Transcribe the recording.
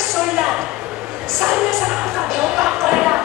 सोडल्यार सारमें आमकां घेवपाक कळना.